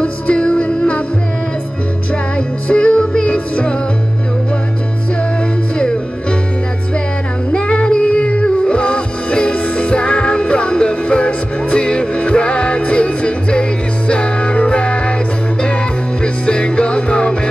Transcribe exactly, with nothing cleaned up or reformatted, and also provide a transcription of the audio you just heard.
Was doing my best, trying to be strong, no one to turn to. That's when I met you. All this time, from the first tear cry till today's sunrise, every single moment.